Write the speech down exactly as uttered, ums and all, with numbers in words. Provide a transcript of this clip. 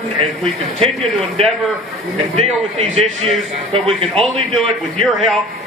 As we continue to endeavor and deal with these issues, but we can only do it with your help.